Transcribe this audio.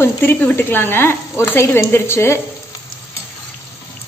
கொஞ்சம் திருப்பி விட்டுக்கலாங்க. ஒரு சைடு வெந்துருச்சு.